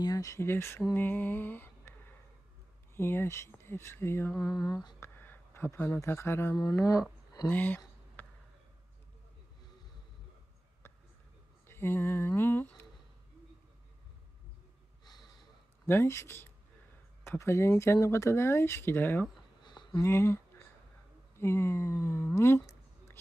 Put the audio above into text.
癒しですね。癒しですよ。パパの宝物。ね。12。大好き。パパジェニちゃんのこと大好きだよ。ね。12。